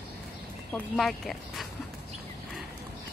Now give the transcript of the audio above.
Mag-market.